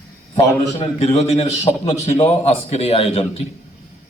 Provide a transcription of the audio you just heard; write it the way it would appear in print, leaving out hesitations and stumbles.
ফাউন্ডেশনের দীর্ঘদিনের স্বপ্ন ছিল আজকের এই আয়োজনটি।